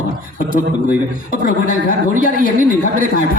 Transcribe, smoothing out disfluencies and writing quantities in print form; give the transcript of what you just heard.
ขอโทษเลยครับเอาปรบมือดังครับขออนุญาตเอียงนิดหนึ่งครับจะได้ถ่ายภาพ